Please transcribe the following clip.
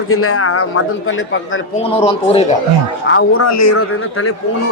ಜಿಲ್ಲೆಯ ಮದನಪಲ್ಲಿ ಪಕ್ಕದಲ್ಲಿ ಪುಂಗನೂರು ಅಂತ ಊರಿದೆ. ಆ ಊರಲ್ಲಿ ಇರೋದ್ರಿಂದ ತಳಿ ಪುಂಗನೂರು.